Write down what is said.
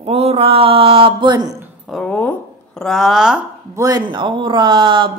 غراب، غراب، غراب.